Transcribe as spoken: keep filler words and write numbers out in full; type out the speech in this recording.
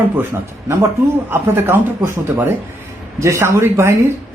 প্রশ্ন। আচ্ছা, number two, আপনাদের কাউন্টার প্রশ্ন হতে পারে যে সামরিক বাহিনীর।